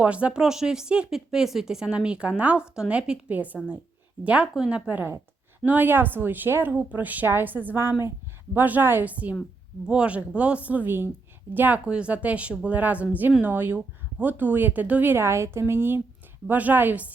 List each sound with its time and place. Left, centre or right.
0.0 s speech: centre
4.5 s a woman's voice: centre
4.9 s a woman's voice: right